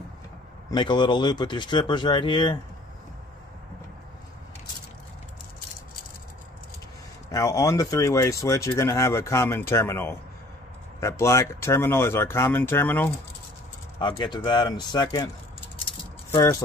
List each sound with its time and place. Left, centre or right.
0.7 s speech: centre
7.2 s speech: centre
13.9 s speech: centre